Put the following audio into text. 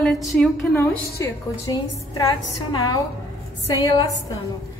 Coletinho que não estica, o jeans tradicional sem elastano.